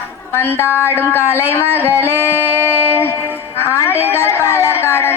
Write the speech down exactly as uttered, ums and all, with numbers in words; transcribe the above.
வந்தாடும் கலைமகளே, ஆண்டுகள் பல கடந்த.